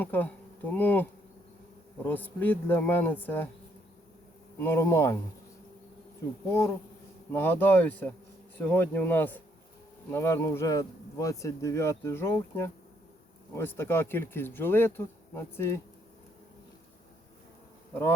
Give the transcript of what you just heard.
Тому розплід для мене це нормально. Цю пору. Нагадаюся, сьогодні у нас, напевно, вже 29 жовтня. Ось така кількість бджоли тут на цій.